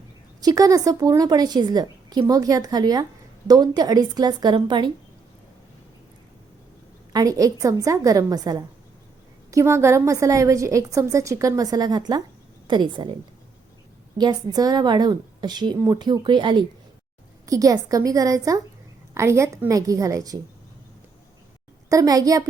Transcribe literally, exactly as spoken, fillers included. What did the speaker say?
Chicken असं पूर्णपणे शिजलं की मग ह्यात घालूया दोन ते अडीच ग्लास गरम पाणी आणि एक चमचा गरम मसाला, किंवा गरम मसाल्याऐवजी एक चमचा चिकन मसाला घातला तरी चालेल. गॅस जरा वाढवून अशी मोठी उकळी आली की गॅस कमी करायचा आणि यात मॅगी घालायची. तर मॅगी आपली.